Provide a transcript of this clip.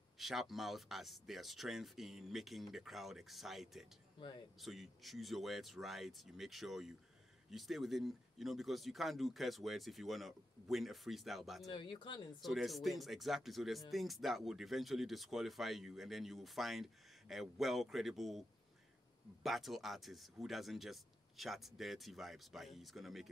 Sharp mouth as their strength in making the crowd excited. Right. So you choose your words right. You make sure you stay within, because you can't do curse words if you want to win a freestyle battle. No, you can't insult. So there's things, exactly. So there's things that would eventually disqualify you, and then you will find a well credible battle artist who doesn't just chat dirty vibes, but he's gonna make